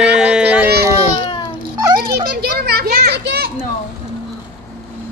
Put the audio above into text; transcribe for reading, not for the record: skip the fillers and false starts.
Did Ethan get a raffle ticket? No.